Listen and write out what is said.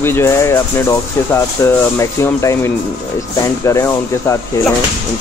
भी जो है अपने डॉग्स के साथ maximum time spend करें और उनके साथ खेलें।